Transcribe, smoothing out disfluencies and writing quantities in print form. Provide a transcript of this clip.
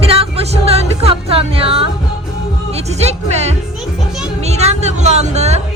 Biraz başım döndü kaptan ya. Geçecek mi? Geçecek. Midem de bulandı.